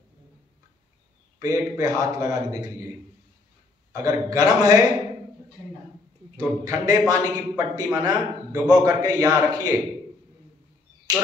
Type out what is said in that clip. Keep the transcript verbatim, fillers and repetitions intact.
पेट पे हाथ लगा के देख लीजिए, अगर गर्म है तो ठंडे पानी की पट्टी माना डुबो करके यहां रखिए।